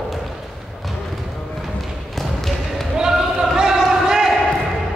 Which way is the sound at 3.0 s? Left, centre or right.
Centre.